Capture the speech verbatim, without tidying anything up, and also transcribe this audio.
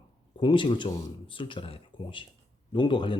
공식을 좀 쓸 줄 알아야 돼. 공식. 농도 관련.